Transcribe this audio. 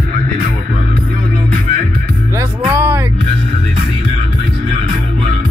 Like they know a brother. You don't know me, man. Let's ride. Just 'cause they see one lace, one roll up.